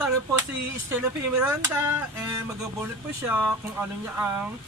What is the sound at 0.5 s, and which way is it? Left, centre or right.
Speech, right.